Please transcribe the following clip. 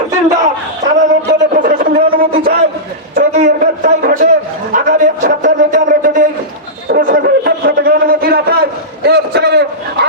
তিনটা চালানোর জন্য প্রশাসনের অনুমতি চাই। যদি এর ব্যত্যয় ঘটে, আগামী এক সপ্তাহের মধ্যে আমরা যদি এই প্রশাসনের পক্ষ থেকে অনুমতি না পাই, এর চাইয়ে।